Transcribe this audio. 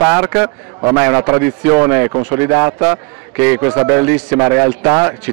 Park, ormai è una tradizione consolidata che questa bellissima realtà